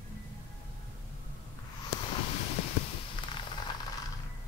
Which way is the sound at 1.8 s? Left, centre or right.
Left.